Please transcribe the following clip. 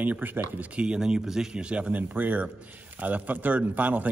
Your perspective is key, and then you position yourself, and then prayer. The third and final thing.